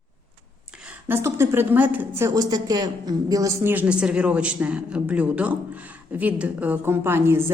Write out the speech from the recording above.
Наступний предмет – це ось таке білосніжне сервіровочне блюдо від компанії.